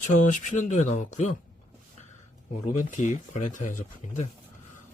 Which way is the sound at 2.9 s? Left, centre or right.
Left.